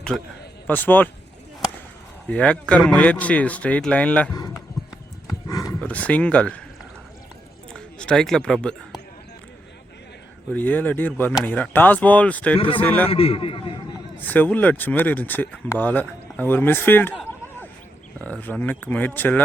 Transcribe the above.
First ball, yorker முயற்சி, straight லைனில் ஒரு சிங்கிள். ஸ்ட்ரைக்கில் பிரபு. ஒரு 7 அடி இருப்பார்னு நினைக்கிறேன். டாஸ் பால், ஸ்ட்ரெயிட் திசையில் செவுல் அடிச்ச மாதிரி இருந்துச்சு பாலை. ஒரு மிஸ்ஃபீல்ட், ரன்னுக்கு முயற்சி இல்லை.